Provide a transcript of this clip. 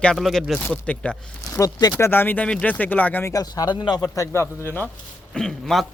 ক্যাটালগের dress, প্রত্যেকটা প্রত্যেকটা দামি দামি ড্রেস। এগুলো আগামীকাল সারাদিন অফার থাকবে আপনাদের জন্য। মাত্র।